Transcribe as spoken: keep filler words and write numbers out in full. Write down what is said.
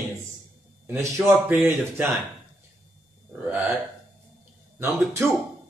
In a short period of time. Right? Number two.